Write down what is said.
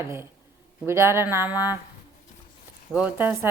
बिडाला नामा गवतासारखे.